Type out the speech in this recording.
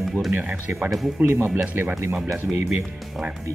Borneo FC pada pukul 15.15 WIB live di